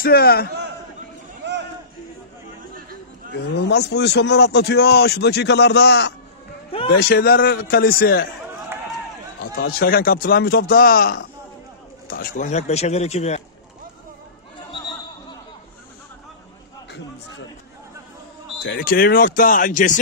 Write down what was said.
İnanılmaz pozisyonlar atlatıyor şu dakikalarda. Beşevler Kalesi. Atağa çıkarken kaptırılan bir top da. Taş kullanacak Beşevler ekibi. Tehlikeli bir nokta. Cesim.